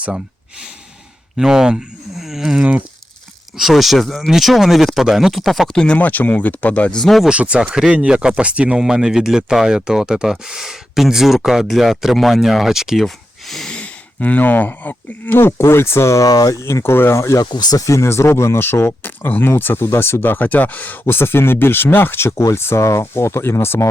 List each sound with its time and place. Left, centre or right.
1.4 s speech: centre
5.7 s speech: centre
6.0 s speech: left
6.9 s speech: centre
7.3 s speech: right; by 13.7 s centre
13.7 s speech: left
16.6 s speech: left
17.7 s speech: left
21.0 s speech: left